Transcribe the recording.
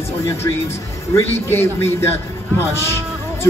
On your dreams really gave me that push to